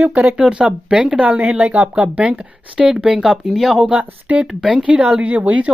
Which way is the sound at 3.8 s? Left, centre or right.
Right.